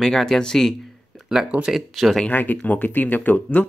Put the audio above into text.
Mega Diancie lại cũng sẽ trở thành một cái team theo kiểu nước.